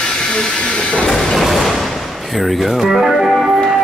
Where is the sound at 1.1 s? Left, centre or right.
Centre.